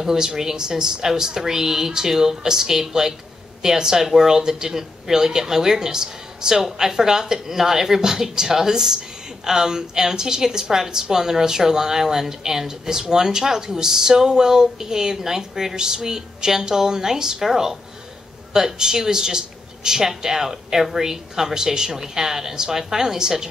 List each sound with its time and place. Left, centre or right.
0.0 s speech: centre
18.5 s speech: right